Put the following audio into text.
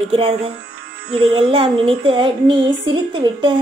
இருக்கிறார்கள். இதையெல்லாம் நினைத்து நீ சிரித்துவிட்டு.